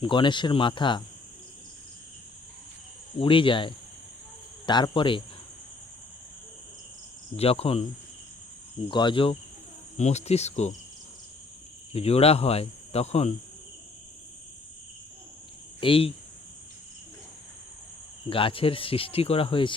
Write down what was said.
গণেশের মাথা উড়ে যায়। তারপরে যখন গজ মস্তিষ্ক জোড়া হয়, তখন এই গাছের সৃষ্টি করা হয়েছে।